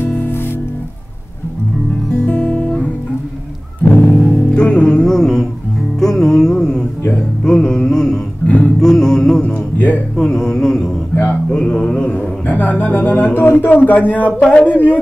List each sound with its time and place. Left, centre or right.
0.2 s music: left
2.1 s music: left
3.9 s music: left; by 8.2 s centre
8.5 s music: left
8.7 s music: centre
10.1 s mantra: centre
12.4 s speech: left